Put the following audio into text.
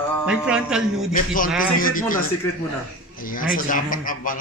May frontal nudity May frontal ba? Secret muna, secret muna. Ay, Ayan, so dapat abangan.